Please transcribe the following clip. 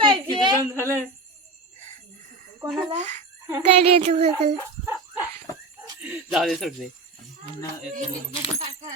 किती जण झाले? कोणाला? जाऊ दे, सोड दे.